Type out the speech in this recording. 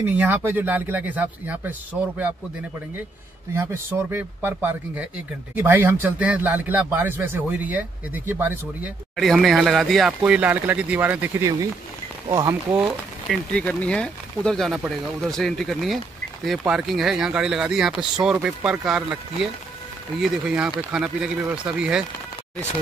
नहीं, यहाँ पे जो लाल किला के हिसाब से यहाँ पे 100 रुपये आपको देने पड़ेंगे। तो यहाँ पे 100 रुपये पर पार्किंग है एक घंटे की। भाई हम चलते हैं लाल किला। बारिश वैसे हो ही रही है, ये देखिए बारिश हो रही है। गाड़ी हमने यहाँ लगा दी है, आपको ये लाल किला की दीवारें दिख रही होंगी। और हमको एंट्री करनी है, उधर जाना पड़ेगा, उधर से एंट्री करनी है। तो ये पार्किंग है, यहाँ गाड़ी लगा दी। यहाँ पे 100 रुपये पर कार लगती है। तो ये देखो यहाँ पे खाना पीने की व्यवस्था भी है।